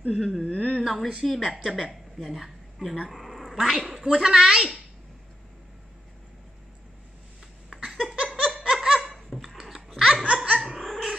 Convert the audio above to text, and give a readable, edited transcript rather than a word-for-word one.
น้องลิชี่แบบจะแบบเดี๋ยวนะเดี๋ยวนะ ไปขู่ทำไม